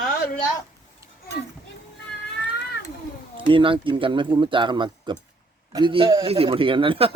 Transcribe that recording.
เออรู้แล้ว นี่นั่งกินกันไม่พูดไม่จากันมาเกือบ20 นาทีแล้วนะ